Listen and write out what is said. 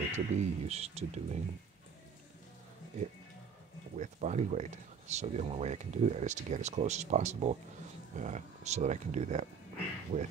To be used to doing it with body weight. So the only way I can do that is to get as close as possible so that I can do that with.